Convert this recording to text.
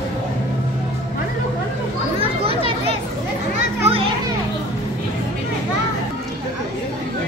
Let's go inside this. Let's go in it.